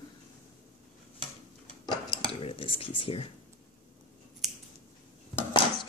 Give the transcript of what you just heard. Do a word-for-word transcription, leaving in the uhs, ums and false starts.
Get rid of this piece here.